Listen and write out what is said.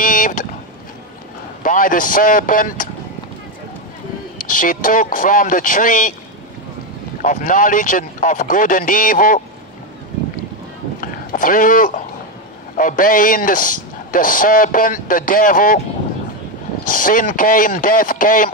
Deceived by the serpent, she took from the tree of knowledge and of good and evil. Through obeying the serpent, the devil, sin came, death came.